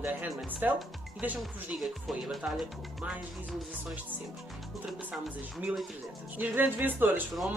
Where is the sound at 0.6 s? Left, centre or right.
Right.